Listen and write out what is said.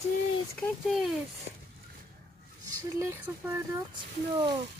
Dit, kijk dit. Ze ligt op een rotsblok.